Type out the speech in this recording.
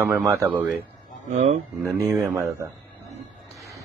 ما ته به وې. نه نه وې ما ته.